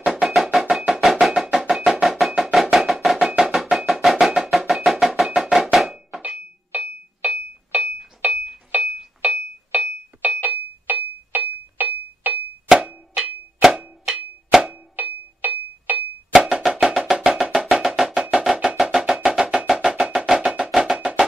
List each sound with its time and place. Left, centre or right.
0.0 s music: centre
6.7 s music: right
12.8 s plop: centre
13.6 s a sound: centre
15.0 s music: right
16.3 s music: centre